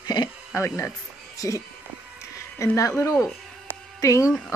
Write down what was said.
I look nuts. And that little thing.